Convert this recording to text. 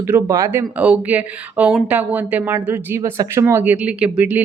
ಬಾಧೆ ಉಂಟಾಗುವಂತೆ ಮಾಡಿದ್ರು, ಜೀವ ಸಕ್ಷಮವಾಗಿ ಇರಲಿಕ್ಕೆ ಬಿಡಲಿಲ್ಲ.